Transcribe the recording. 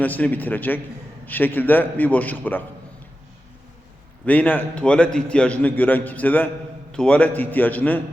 Bitirecek şekilde bir boşluk bırak. Ve yine tuvalet ihtiyacını gören kimse de tuvalet ihtiyacını.